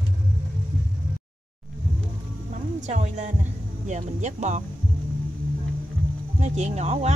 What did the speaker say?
Mắm sôi lên nè, giờ mình vớt bọt. Nói chuyện nhỏ quá.